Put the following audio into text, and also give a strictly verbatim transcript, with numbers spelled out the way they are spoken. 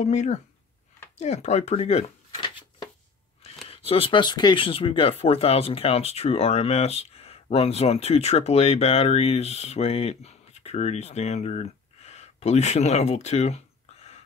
Meter? Yeah, probably pretty good. So specifications, we've got four thousand counts true R M S, runs on two triple A batteries, wait, security standard, pollution level two.